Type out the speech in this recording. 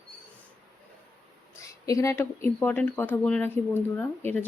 এখানে একটা ইম্পর্ট্যান্ট কথা বলে রাখি বন্ধুরা, এটা।